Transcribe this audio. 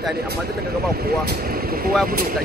Mutane, amma tun da kaga ba kowa, to kowa ya bi doka.